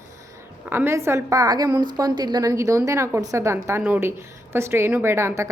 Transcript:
ಆಮೇಲೆ ಸ್ವಲ್ಪ ಹಾಗೆ ಮುಣ್ಸ್ಕೊತಿದ್ಲು, ನನಗೆ ಇದೊಂದೇ ನಾ ಕೊಡ್ಸೋದಂತ. ನೋಡಿ, ಫಸ್ಟು ಏನು ಬೇಡ ಅಂತ.